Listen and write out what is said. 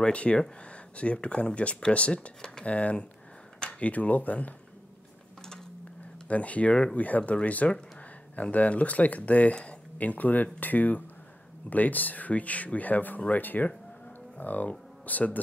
Right here, so you have to kind of just press it and it will open. Then here we have the razor, and then looks like they included two blades, which we have right here. I'll set the